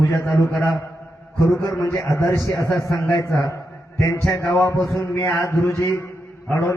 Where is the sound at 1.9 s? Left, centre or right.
Left.